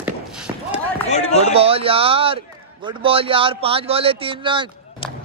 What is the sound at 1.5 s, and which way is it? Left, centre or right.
A man's voice, centre.